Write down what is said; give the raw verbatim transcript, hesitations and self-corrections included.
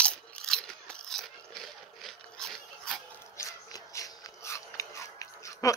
What?